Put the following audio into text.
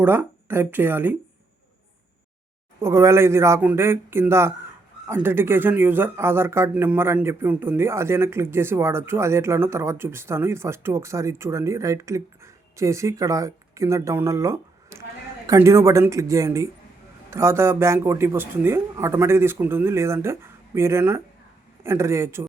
కూడా టైప్ చేయాలి. ఒకవేళ ఇది రాకుంటే కింద authentication user Aadhaar card number అని చెప్పి ఉంటుంది, అదైనా క్లిక్ చేసి వాడచ్చు. అది ఎట్లానో తర్వాత చూపిస్తాను. ఇది ఫస్ట్ ఒకసారి చూడండి. రైట్ క్లిక్ చేసి ఇక్కడ కింద డౌన్లో continue button click చేయండి. తర్వాత బ్యాంక్ ఓటీపీ వస్తుంది, ఆటోమేటిక్గా తీసుకుంటుంది, లేదంటే మీరైనా ఎంటర్ చేయొచ్చు.